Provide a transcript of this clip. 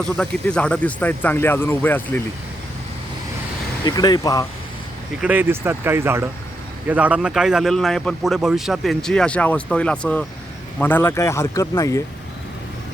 सुद्धा किती झाडं दिसत आहेत चांगली अजून उभे असलेली. इकडेही पहा, इकडेही दिसतात काही झाडं. या झाडांना काही झालेलं नाही, पण पुढे भविष्यात यांचीही अशी अवस्था होईल असं म्हणायला काही हरकत नाही आहे.